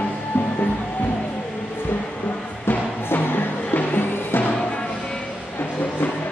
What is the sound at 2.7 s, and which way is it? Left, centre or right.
Music, left.